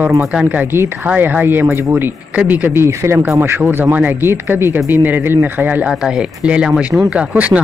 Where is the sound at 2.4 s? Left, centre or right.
Right.